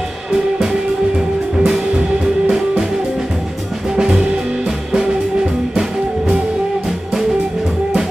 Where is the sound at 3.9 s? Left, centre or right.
Centre.